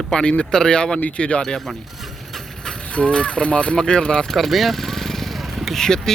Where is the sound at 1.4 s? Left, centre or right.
Centre.